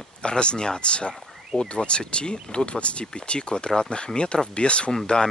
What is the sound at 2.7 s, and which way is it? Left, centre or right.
Speech, left.